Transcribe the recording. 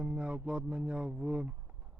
Обладнання в.